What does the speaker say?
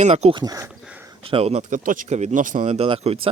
І на кухня. Ще одна така точка відносно недалеко від центру.